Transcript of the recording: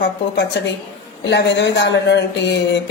పప్పు, పచ్చడి ఇలా విధ విధాలైనటువంటి.